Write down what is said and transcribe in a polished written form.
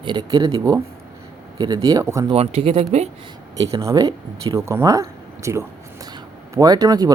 এটা কেটে দিব, কেটে দিয়ে ওখানে তো ওয়ান ঠিকই থাকবে, এখানে হবে 0, 0। পরেরটা আমরা কী?